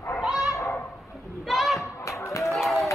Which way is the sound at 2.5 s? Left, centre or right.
Centre.